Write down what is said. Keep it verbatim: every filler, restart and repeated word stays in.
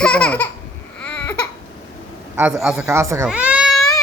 তোমার? আচ্ছা আচ্ছা, আচ্ছা খাও।